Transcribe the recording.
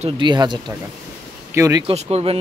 2000 টাকা। কেউ রিকোয়েস্ট করবেন।